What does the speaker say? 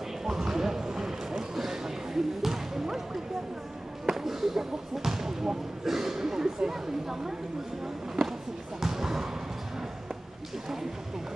Et moi, je préfère. Je sais, mais quand même.